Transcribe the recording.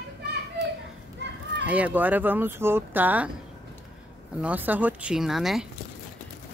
Aí agora vamos voltar à nossa rotina, né?